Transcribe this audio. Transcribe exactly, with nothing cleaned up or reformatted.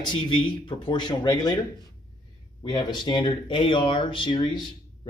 T V proportional regulator. We have a standard A R series.